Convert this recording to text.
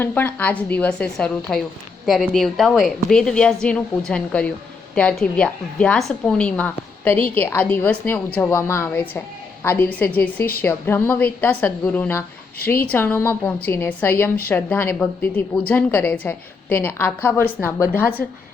પણ આ જ દિવસે શરૂ થયું. ત્યારે દેવતાઓએ વેદવ્યાસજીનું પૂજન કર્યું. ત્યારથી વ્યાસ પૂર્ણિમા તરીકે આ દિવસને ઉજવવામાં આવે છે. આ દિવસે જે શિષ્ય બ્રહ્મવેત્તા સદગુરુના શ્રી ચરણોમાં પહોંચીને સંયમ, શ્રદ્ધા અને ભક્તિથી પૂજન કરે છે, તેને આખા વર્ષના બધા જ